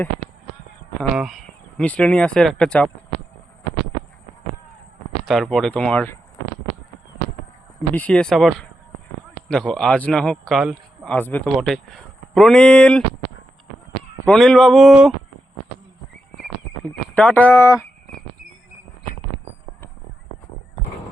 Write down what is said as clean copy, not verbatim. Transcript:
মিসলেনিয়াসের একটা চাপ, তারপরে তোমার বিসিএস আবার দেখো আজ না হোক কাল আসবে তো বটে। প্রনীল, প্রনীল বাবু, টাটা।